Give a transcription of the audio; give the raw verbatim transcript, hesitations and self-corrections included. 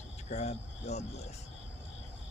Subscribe. God bless.